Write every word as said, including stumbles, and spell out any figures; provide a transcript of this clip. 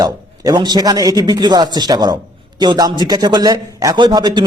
দাও এবং সেখানে এটি বিক্রি করার চেষ্টা করো। কেউ দাম জিজ্ঞাসা করলে একইভাবে তুমি।